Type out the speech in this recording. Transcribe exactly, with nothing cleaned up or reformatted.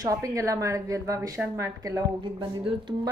Shopping ಎಲ್ಲ ಮಾಡಿದ್ವಿ ಅಲ್ವಾ, ವಿಶಾಲ್ ಮಾರ್ಟ್ಗೆಲ್ಲ ಹೋಗಿದ್ದು ಬಂದಿದ್ದು ತುಂಬ.